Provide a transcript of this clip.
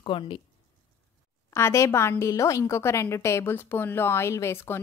అదే బాండీలో ఇంకొక 2 టేబుల్ స్పూన్లు ఆయిల్ వేసుకొని.